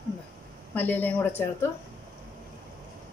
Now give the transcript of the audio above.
മല്ലിയിലയും കൂടെ ചേർത്ത്.